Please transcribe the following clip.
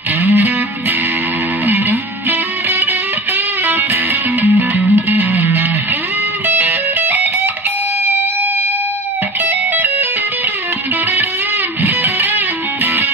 (no speech)